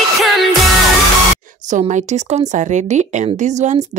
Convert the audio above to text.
So my tea scones are ready, and these ones,